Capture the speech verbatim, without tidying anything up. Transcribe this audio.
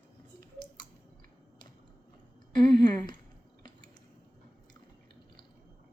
Угу.